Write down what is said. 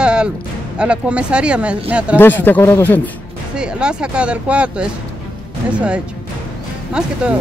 A la comisaría me ha trasladado. ¿De eso te ha cobrado 200? Sí, lo ha sacado del cuarto, eso. Eso ha hecho. Más que todo.